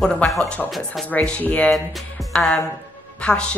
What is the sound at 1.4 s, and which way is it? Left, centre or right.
A woman's voice, left.